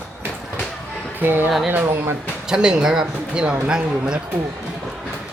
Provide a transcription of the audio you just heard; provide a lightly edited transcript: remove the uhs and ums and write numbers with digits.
โอเคตอนนี้เราลงมาชั้นหนึ่งแล้วครับ ที่เรานั่งอยู่เมื่อสักครู่